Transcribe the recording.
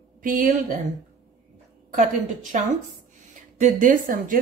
Peeled and cut into chunks. Did this, I'm just